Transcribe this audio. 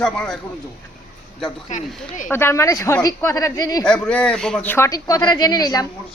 আমার এখন যাবো যা দক্ষিণ। ও তার মানে সঠিক কথাটা জেনে নিলাম।